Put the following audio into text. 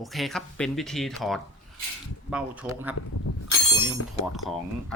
โอเคครับ เป็นวิธีถอด เบ้าโช้คนะครับ ตัวนี้ผมถอดของ